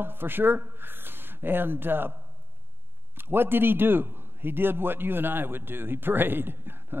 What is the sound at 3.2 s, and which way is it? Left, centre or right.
A man's voice, right.